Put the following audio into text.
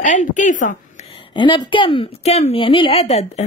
كيف. هنا بكم، كم يعني العدد.